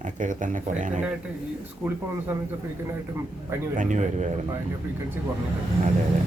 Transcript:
ഒക്കെ തന്നെ കുറയാനായിട്ട്. ഫ്രീക്വന്റായിട്ട് ഈ സ്കൂളിൽ പോകുന്ന സമയത്ത് ഫ്രീക്വന്റായിട്ട് പനി പനി വരുമായിരുന്നു. അതിന്റെ ഫ്രീക്വൻസി കുറഞ്ഞിട്ടുണ്ട്. അതെ.